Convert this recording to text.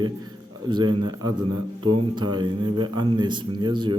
Üzerine adını, doğum tarihini ve anne ismini yazıyor.